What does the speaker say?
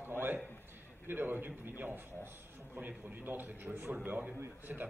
En haie, puis elle est revenue poulinière en France. Son premier produit d'entrée de jeu, Folberg, c'est un